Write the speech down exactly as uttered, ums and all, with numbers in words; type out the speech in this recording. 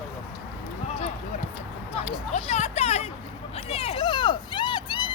이거랑 왔다 왔다 언니.